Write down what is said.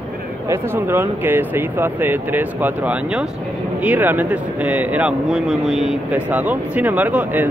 Este es un dron que se hizo hace 3-4 años y realmente era muy, muy, muy pesado. Sin embargo, en